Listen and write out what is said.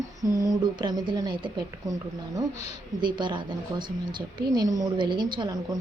3 ప్రమిదలను అయితే పెట్టుకుంటున్నాను దీపారాధన కోసం అని చెప్పి. నేను 3 వెలిగించాలనుకుంటున్నాను.